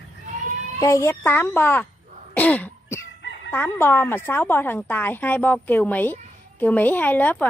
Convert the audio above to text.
Cây ghép 8 bo. 8 bo mà 6 bo thần tài, 2 bo kiều Mỹ. Kiều Mỹ hai lớp.